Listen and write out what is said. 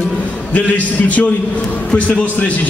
Delle istituzioni queste vostre esigenze.